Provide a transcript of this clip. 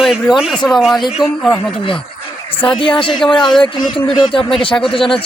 Everyone, আসসালামু আলাইকুম রহমতুল্লাহ। সাদিয়া হাঁসের খামারে আরও একটি নতুন ভিডিওতে আপনাকে স্বাগত জানাচ্ছি।